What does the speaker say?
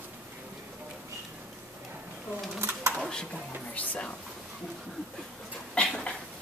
Oh, she got one herself.